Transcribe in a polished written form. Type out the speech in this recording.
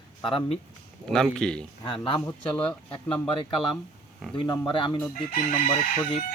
তারা নাম কি? হ্যাঁ, নাম হচ্ছে হলো 1 নম্বরে কালাম, 2 নম্বরে আমিনুদ্দিন, 3 নম্বরে সজীব।